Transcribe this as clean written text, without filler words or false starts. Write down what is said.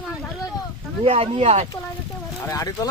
নিয়ে আয়, নিয়ে আয়। আরে আড়ি।